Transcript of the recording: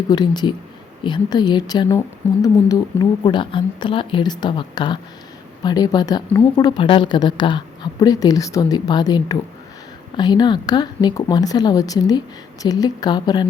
గురించి ఎంత ఏడ్చానో ముందు ముందు నువ్వు కూడా అంతలా ఏడుస్తావక్క. పడే బాధ నువ్వు కూడా పడాలి కదక్కా, అప్పుడే తెలుస్తుంది బాధ ఏంటో. అయినా అక్క నీకు మనసు ఎలా వచ్చింది చెల్లి కాపరాన్ని?